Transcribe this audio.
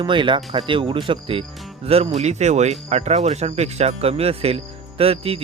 महिला खाते उघडू शकते. जर मुलीचे वय 18 वर्षांपेक्षा कमी असेल तर ती.